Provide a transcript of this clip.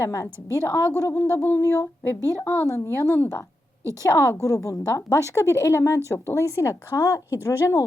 Elementi 1A grubunda bulunuyor ve 1A'nın yanında 2A grubunda başka bir element yok. Dolayısıyla K hidrojen.